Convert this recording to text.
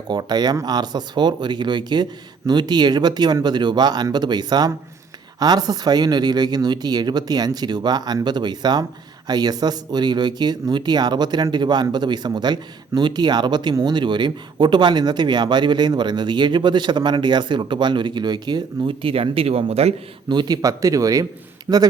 Kottayam RSS 4 ഒരു കിലോയ്ക്ക് 179 രൂപ 50 പൈസ. RSS 5-ന് ഒരു കിലോയ്ക്ക് 175 രൂപ 50 പൈസ. ISS ഒരു കിലോയ്ക്ക് 162 രൂപ 50 പൈസ മുതൽ 163 രൂപ വരെയും. ഒട്ടുപാലിന് ഇന്നത്തെ വ്യാപാരി വില എന്ന് പറയുന്നത് 70% DRC ഒട്ടുപാലിന് ഒരു കിലോയ്ക്ക് 102 രൂപ മുതൽ 110 രൂപ വരെയും. ഇന്നത്തെ.